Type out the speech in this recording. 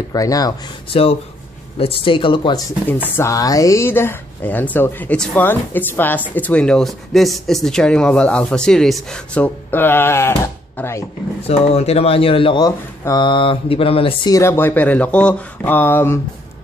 Right now. So, let's take a look what's inside. Ayan, so it's fun, it's fast, it's Windows. This is the Cherry Mobile Alpha series. So, aray. So, tinamaan yung relo ko. Hindi pa naman nasira, buhay pa yung relo ko.